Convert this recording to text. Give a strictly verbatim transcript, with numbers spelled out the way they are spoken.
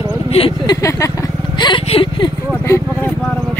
वो हटमत पकड़े पार।